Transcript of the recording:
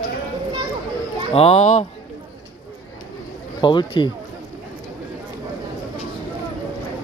아, 버블티.